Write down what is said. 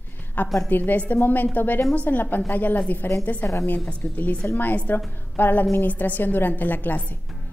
A partir de este momento veremos en la pantalla las diferentes herramientas que utiliza el maestro para la administración durante la clase.